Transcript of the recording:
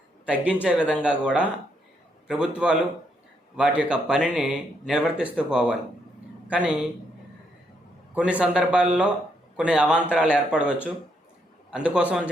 తగ్గించే విధంగా కూడా ప్రభుత్వాలు వాటి యొక్క పనిని నిర్వర్తిస్తూ పోవాలి. కానీ కొన్ని సందర్భాల్లో కొన్ని అవాంతరాలు ఏర్పడవచ్చు. అందుకోసం.